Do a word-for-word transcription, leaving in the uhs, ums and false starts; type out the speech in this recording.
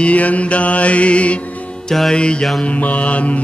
ยงใด ใจยังมัน